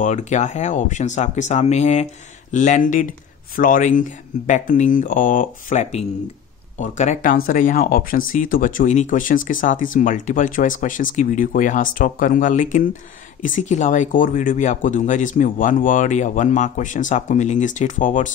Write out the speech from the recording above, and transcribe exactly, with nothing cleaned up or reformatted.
Word क्या है? Options आपके सामने हैं, landed, flooring, beckoning और फ्लैपिंग। और करेक्ट आंसर है यहाँ ऑप्शन सी। तो बच्चों इन्हीं क्वेश्चंस के साथ इस multiple choice questions की वीडियो को यहाँ स्टॉप करूंगा, लेकिन इसी के अलावा एक और वीडियो भी आपको दूंगा जिसमें वन वर्ड या one mark questions आपको मिलेंगे स्ट्रेट फॉरवर्ड।